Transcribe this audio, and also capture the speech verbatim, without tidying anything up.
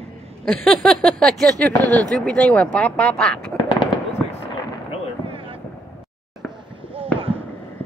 I guess it was a soupy thing went pop, pop, pop. Looks like a propeller.